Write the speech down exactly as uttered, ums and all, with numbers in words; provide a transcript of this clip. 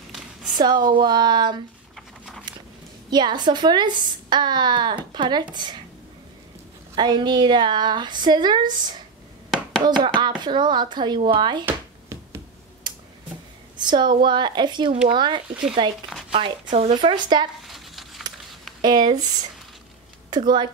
So, um, yeah, so for this uh, product, I need uh, scissors. Those are optional, I'll tell you why. So, uh, if you want, you could like, alright, so the first step is to go like